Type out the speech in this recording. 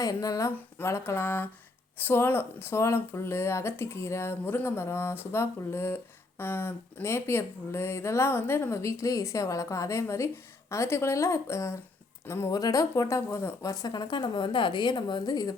என்னெல்லாம் வளர்க்கலாம்? சோளம் புல், அகத்திக்கீரை, முருங்கை மரம், சுபா புல், நேப்பியர் புல், இதெல்லாம் வந்து நம்ம வீட்டிலேயே ஈஸியாக வளர்க்கலாம். அதே மாதிரி அகத்திக்கீரைலாம் நம்ம ஒரு தடவை போட்டால் போதும், வருஷ கணக்காக நம்ம வந்து அதையே நம்ம வந்து இது.